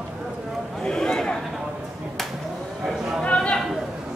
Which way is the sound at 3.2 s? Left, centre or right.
Centre.